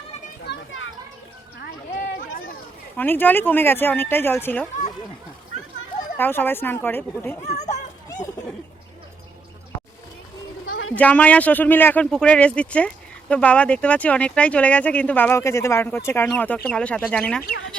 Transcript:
অনেক জলই কমে গেছে, অনেকটাই জল ছিল, তাও সবাই স্নান করে পুকুরে। জামাই আর শ্বশুর মিলে এখন পুকুরে রেস্ট দিচ্ছে। তো বাবা দেখতে পাচ্ছি অনেকটাই চলে গেছে, কিন্তু বাবা ওকে যেতে বারণ করছে, কারণ ও অত একটা ভালো সাঁতার জানে না।